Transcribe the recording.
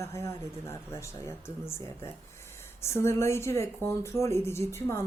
Hayal edin arkadaşlar yattığınız yerde. Sınırlayıcı ve kontrol edici tüm